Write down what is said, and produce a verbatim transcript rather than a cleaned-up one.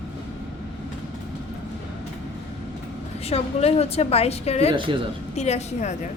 সবগুলোই হচ্ছে বাইশ ক্যারেট। তিরাশি হাজার। তিরাশি হাজার।